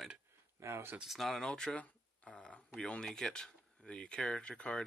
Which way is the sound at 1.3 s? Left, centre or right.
Centre.